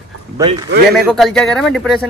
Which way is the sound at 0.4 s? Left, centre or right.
Centre.